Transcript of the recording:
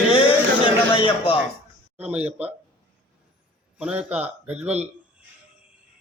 శరణమయ్యప్ప. శరణమయ్యప్ప. మన యొక్క గజ్వేల్.